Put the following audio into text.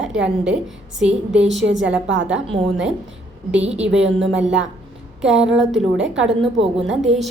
2. C. ദേശീയ ജലപാത. 3. D. ഇവയൊന്നുമല്ല. കേരളത്തിലൂടെ കടന്നുപോകുന്ന ദേശീയ